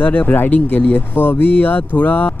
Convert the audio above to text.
Riding के लिए। तो अभी यार थोड़ा।